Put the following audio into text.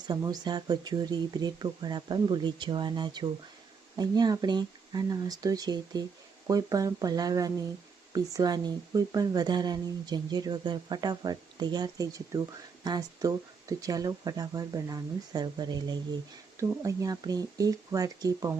Samosa, kachori, bread pakoda પણ ભૂલી જ જવાના છો. અહીંયા આપણે આ નાસ્તો છે તે કોઈ પણ પલાળવાની, પીસવાની, કોઈ પણ વધારાની ઝંઝટ વગર ફટાફટ તૈયાર થઈ જતું નાસ્તો. તો ચાલો ફટાફટ બનાવવાનું શરૂ કરી લઈએ. તો અહીંયા આપણે એક વાટકી પૌવા.